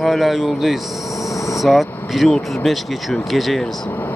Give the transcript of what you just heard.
Hala yoldayız. Saat 1'i 35 geçiyor gece yarısı.